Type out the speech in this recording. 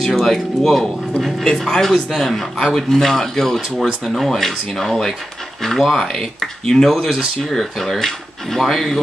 You're like, whoa, if I was them, I would not go towards the noise, you know? Like, why? You know there's a serial killer. Why are you